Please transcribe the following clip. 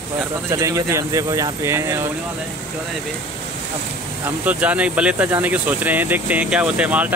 बस अब चलेंगे भी हम, देखो यहाँ पे हैं और होने वाला है चौराहे पे। अब हम तो जाने बलेता जाने की सोच रहे हैं, देखते हैं क्या होता है। माल्टा।